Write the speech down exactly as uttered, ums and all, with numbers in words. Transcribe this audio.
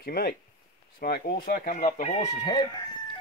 Your meat. Smoke also comes up the horse's head.